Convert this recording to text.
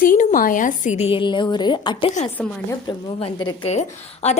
சீனு மாயா சீரியலில் ஒரு அட்டகாசமான ப்ரொமோ வந்திருக்கு.